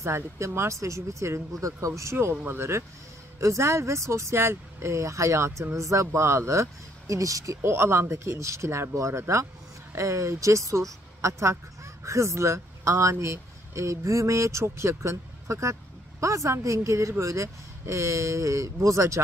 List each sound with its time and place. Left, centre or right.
0.0 s speech: right
2.1 s speech: right
3.3 s speech: right
7.6 s speech: right